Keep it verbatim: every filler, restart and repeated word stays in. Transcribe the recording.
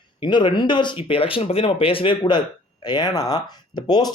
இன்னும் ரெண்டு வருஷம் இப்போ எலெக்ஷன் பற்றி நம்ம பேசவே கூடாது. ஏன்னா இந்த போஸ்ட்.